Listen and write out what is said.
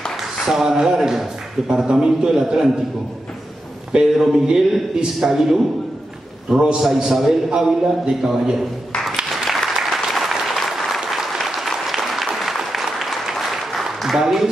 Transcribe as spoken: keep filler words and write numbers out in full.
Sabana Larga, Departamento del Atlántico, Pedro Miguel Vizcaíno, Rosa Isabel Ávila de Caballero. Valencia.